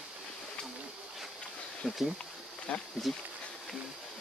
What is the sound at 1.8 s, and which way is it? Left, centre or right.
Speech, centre.